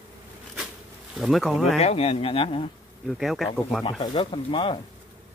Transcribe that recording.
Rồi mấy con nó kéo nghe nha nha. Vừa kéo cắt cục mật. Rớt thành mớ.